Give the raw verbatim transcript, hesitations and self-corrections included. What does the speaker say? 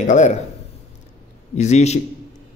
Galera, existe.